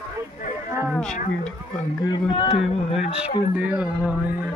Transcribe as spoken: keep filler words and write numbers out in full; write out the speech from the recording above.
Shri भगवते वासुदेवाय।